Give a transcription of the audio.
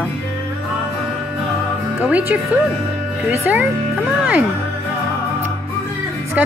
Go eat your food, Cruiser. Come on. He's got